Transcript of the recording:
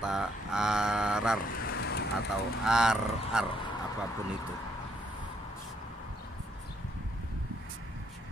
Arar atau RR apapun itu.